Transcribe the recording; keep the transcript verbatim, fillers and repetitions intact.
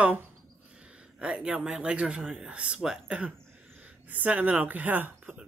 Oh, uh, yeah, my legs are starting to sweat. So, and then I'll get up,